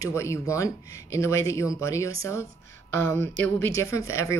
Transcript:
What you want in the way that you embody yourself. It will be different for everyone.